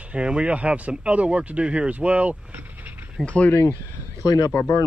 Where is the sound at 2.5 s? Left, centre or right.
Right.